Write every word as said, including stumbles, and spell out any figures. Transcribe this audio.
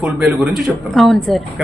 Full bale గురించి చెప్తున్నాను. అవును సార్.